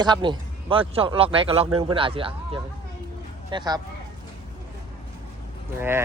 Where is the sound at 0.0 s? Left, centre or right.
Centre.